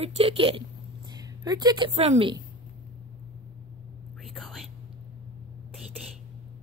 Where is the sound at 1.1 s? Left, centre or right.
Centre.